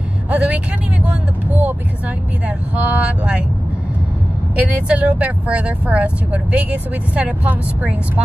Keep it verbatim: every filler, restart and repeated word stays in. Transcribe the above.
Although we can't even go in the pool because it's not gonna be that hot, like, and it's a little bit further for us to go to Vegas, so we decided Palm Springs. Palm